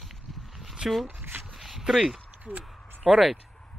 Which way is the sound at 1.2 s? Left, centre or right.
Right.